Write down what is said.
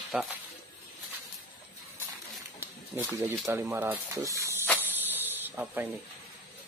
Ini 3.500.000. Apa ini?